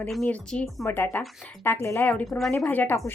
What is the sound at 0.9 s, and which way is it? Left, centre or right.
A woman's voice, left.